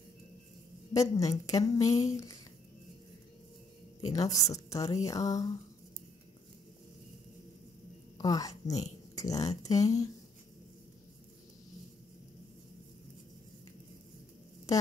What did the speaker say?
بدنا نكمل بنفس الطريقة، 1 2 3.